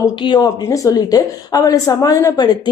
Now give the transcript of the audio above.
முக்கியம் அப்படின்னு சொல்லிட்டு அவளை சமாதானப்படுத்தி.